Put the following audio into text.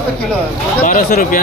1200 रुपया.